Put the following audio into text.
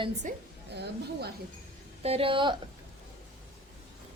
त्यांचे भाऊ आहेत. तर.